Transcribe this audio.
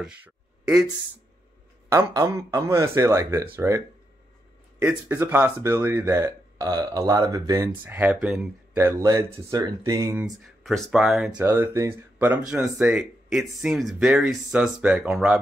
It's I'm gonna say it like this, right? It's a possibility that a lot of events happened that led to certain things perspiring to other things, but I'm just gonna say it seems very suspect on